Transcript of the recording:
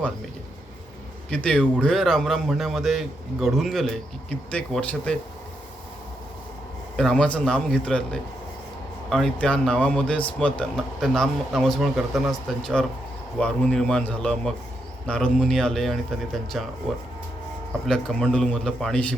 वाल्मिकी, की ते एवढे रामराम म्हणण्यामध्ये गढून गेले की कित्येक वर्ष ते रामाचं नाम घेत राहिले आणि त्या नावामध्येच मग त्यांना त्या नामस्मरण करतानाच त्यांच्यावर वारू निर्माण झालं. मग नारद मुनी आले आणि त्यांनी त्यांच्यावर आपल्या कमंडलूमधलं पाणी.